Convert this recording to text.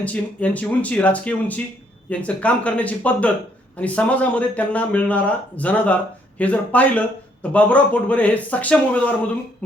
यांची उंची, राजकीय उंची, यांचं काम करण्याची पद्धत आणि समाजामध्ये त्यांना मिळणारा जनाधार हे जर पाहिलं तर बाबुराव पोटभरे हे सक्षम उमेदवार.